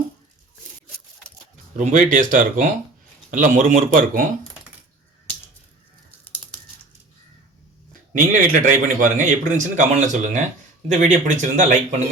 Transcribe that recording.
ரொம்பவே டேஸ்ட்டாக இருக்கும், நல்லா மொறுமொறுப்பாக இருக்கும். நீங்களும் வீட்டில் ட்ரை பண்ணி பாருங்கள். எப்படி இருந்துச்சுன்னு கமெண்ட்டில் சொல்லுங்கள். இந்த வீடியோ பிடிச்சிருந்தால் லைக் பண்ணுங்கள்.